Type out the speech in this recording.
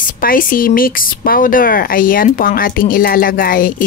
Spicy mix powder. Ayan po ang ating ilalagay.